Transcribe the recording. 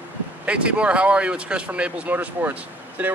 Hey Tibor, how are you? It's Chris from Naples Motorsports. Today